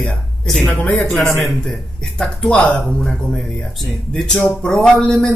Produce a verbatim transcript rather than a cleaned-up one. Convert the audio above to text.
Sí, Es una comedia sí, claramente. Está actuada como una comedia. Sí. De hecho, probablemente.